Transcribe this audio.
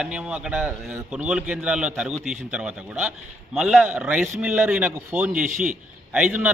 ధాన్యం అక్కడ కొనుగోలు కేంద్రాల్లో తరుగు తీసిన తర్వాత కూడా మళ్ళా రైస్ మిల్లర్ ఈయనకు ఫోన్ చేసి 5.5